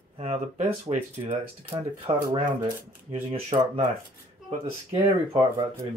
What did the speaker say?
Now the best way to do that is to kind of cut around it using a sharp knife. But the scary part about doing